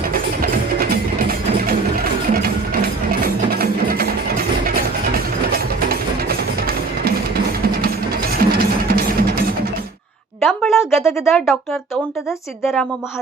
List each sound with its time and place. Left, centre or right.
0.1 s music: right
3.1 s music: right
10.4 s a sound: centre
11.0 s speech: centre